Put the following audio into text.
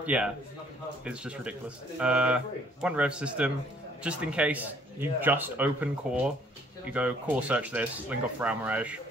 Yeah, it's just ridiculous. One Rev System, just in case you just open core, you go core search this, link off for Almiraj.